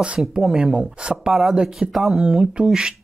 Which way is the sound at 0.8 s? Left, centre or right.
Right.